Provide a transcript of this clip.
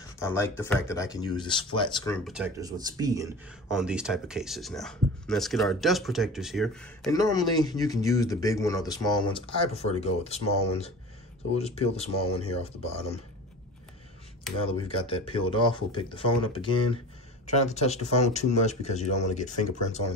I like the fact that I can use this flat screen protectors with Spigen on these type of cases. Now, let's get our dust protectors here. And normally you can use the big one or the small ones. I prefer to go with the small ones. So we'll just peel the small one here off the bottom. Now that we've got that peeled off, we'll pick the phone up again. Try not to touch the phone too much because you don't want to get fingerprints on it.